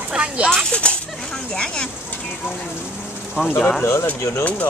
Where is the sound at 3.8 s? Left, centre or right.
Left.